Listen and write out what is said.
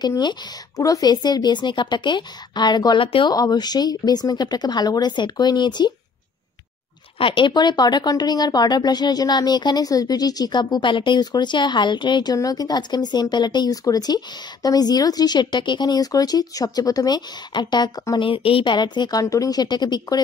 নিয়ে পুরো ফেসের বেস মেকআপটাকে আর গলাতেও অবশ্যই বেস মেকআপটাকে ভালো করে সেট করে নিয়েছি। আর এরপরে পাউডার কন্ট্যুরিং আর পাউডার ব্লাশারের জন্য আমি এখানে সুইস বিউটি চিকাবু প্যালেটটা ইউজ করেছি। আর হাইলাইটারের জন্য কিন্তু আজকে আমি সেম প্যালেটটা ইউজ করেছি। তো আমি 03 শেডটাকে এখানে ইউজ করেছি। সবচেয়ে প্রথমে একটা মানে এই প্যালেট থেকে কন্ট্যুরিং শেডটাকে পিক করে।